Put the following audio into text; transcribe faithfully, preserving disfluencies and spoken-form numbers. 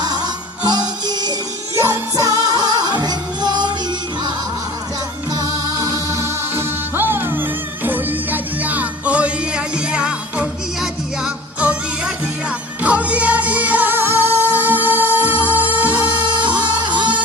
어기 여차 뱃놀이 가잔나. 오이야디야 오이야디야 어기야디야 어기야디야 어기야디야.